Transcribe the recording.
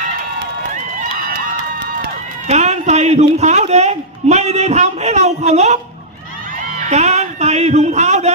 การใส่ถุงเท้าแดงไม่ได้ทำให้เราเคารพ การใส่ถุงเท้าแดง